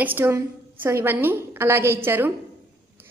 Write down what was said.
Next so ఇవన్నీ అలాగే ఇచ్చారు.